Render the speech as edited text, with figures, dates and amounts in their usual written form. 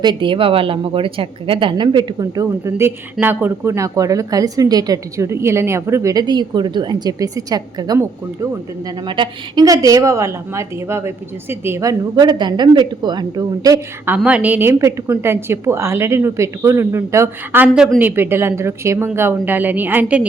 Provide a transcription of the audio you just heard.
దేవా వాళ్ళ అమ్మ కూడా చక్కగా దండం పెట్టుకుంటూ ఉంటుంది. నా కొడుకు నా కోడలు కలిసి ఉండేటట్టు చూడు, వీళ్ళని ఎవరు విడదీయకూడదు అని చెప్పేసి చక్కగా మొక్కుంటూ ఉంటుందన్నమాట. ఇంకా దేవా వాళ్ళ అమ్మ దేవా వైపు చూసి, దేవా నువ్వు కూడా దండం పెట్టుకో అంటూ ఉంటే, అమ్మ నేనేం పెట్టుకుంటాను చెప్పు, ఆల్రెడీ నువ్వు పెట్టుకొని ఉండుంటావు, అందరూ నీ బిడ్డలందరూ క్షేమంగా ఉండాలని అంటే.